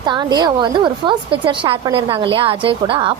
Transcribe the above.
தாண்டி அவங்க வந்து ஒரு first picture share பண்ணியிருந்தாங்க இல்லையா அஜய் கூட.